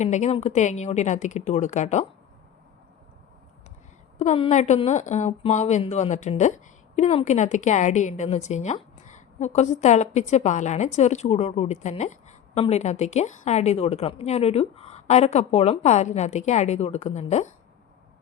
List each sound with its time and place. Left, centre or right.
0.0 s a woman's voice: left
4.2 s a woman's voice: left